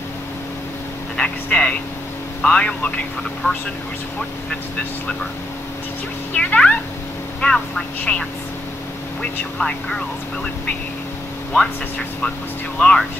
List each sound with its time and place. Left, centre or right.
1.1 s speech: centre
3.4 s speech: left
6.3 s speech: centre
9.6 s speech: centre
12.7 s speech: centre